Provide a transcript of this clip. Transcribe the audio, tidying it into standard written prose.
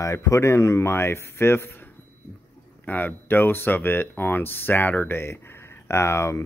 I put in my fifth dose of it on Saturday.